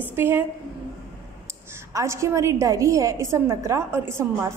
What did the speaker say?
पे है। आज की हमारी डायरी है इसम नकरा और इसम मार्फा।